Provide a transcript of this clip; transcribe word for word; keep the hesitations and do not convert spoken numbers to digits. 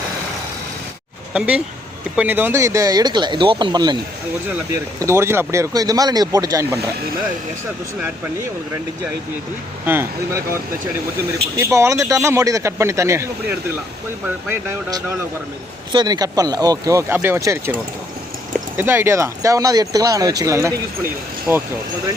தம்பி, இப்போ நீ இதை வந்து இதை எடுக்கல, இது ஓப்பன் பண்ணல நீ. அது ஒரிஜினல் அப்படியே இருக்கு. இது ஒரிஜினல் அப்படியே இருக்கும். இது மேலே நீ இதை போட்டு ஜாயின் பண்ணுறேன். இது மேலே extra cushion add பண்ணி உங்களுக்கு ரெண்டு இன்ச்சு ஹைட் ஏற்றி, ஆ அது மேலே கவர் தச்சு அப்படியே ஒரிஜினல் மாதிரி போட்டு. இப்போ வளர்ந்துட்டான்னா மறுபடியும் இதை கட் பண்ணி தனியாக பண்ணி எடுத்துக்கலாம். கொஞ்சம் ப- பையன் டவுன் டவுனில் உட்கார மாதிரி. ஸோ இதை நீ கட் பண்ணல. ஓகே ஓகே அப்படியே. சரி சரி, ஓகே ஓகே. இதுதான் ஐடியா தான். தேவைன்னா அதை எடுத்துக்கலாம், ஆனால் வச்சுக்கலாம்ல. நீங்கள் யூஸ் பண்ணிக்கலாம். Okay okay. உங்களுக்கு ரெண்டு.